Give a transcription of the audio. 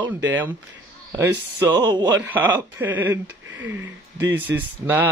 Them. I saw what happened. This is not.